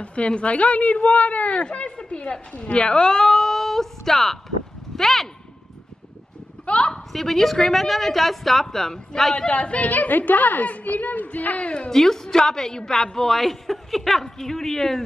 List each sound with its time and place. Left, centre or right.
0.0 s a woman's voice: left
1.6 s a woman's voice: left; by 4.4 s centre
4.9 s a sound: centre
6.6 s a sound: left
7.1 s a woman's voice: centre
8.6 s a woman's voice: centre
9.5 s a woman's voice: left
9.8 s a woman's voice: left
11.5 s a woman's voice: left
11.9 s a woman's voice: centre